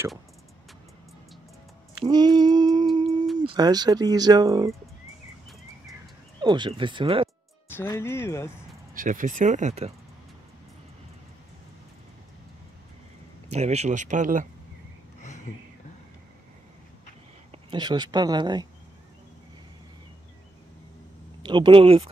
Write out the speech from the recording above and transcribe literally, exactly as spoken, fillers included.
Ciao. Fa il sorriso. Oh, sei affezionato. Sei lì, Sei affezionata. Dai, vai sulla spalla. Vai sulla spalla, dai. Oh, però.